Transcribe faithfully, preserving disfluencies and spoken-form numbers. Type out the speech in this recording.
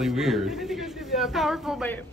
Weird. I didn't think it was gonna be that powerful, but.